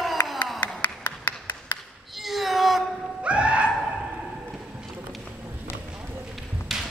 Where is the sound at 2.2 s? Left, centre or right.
Centre.